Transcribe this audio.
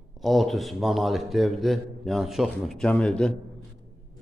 Alt üst monolitli evdir. Yəni çox möhkəm evdir.